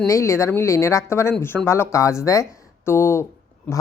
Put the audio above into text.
নেই, লেদার মিল এনে রাখতে পারেন, ভীষণ ভালো কাজ দেয়। তো।